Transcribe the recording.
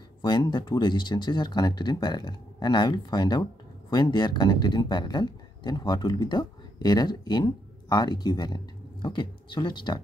when the two resistances are connected in parallel, and I will find out when they are connected in parallel, then what will be the error in R equivalent. Okay, so let's start.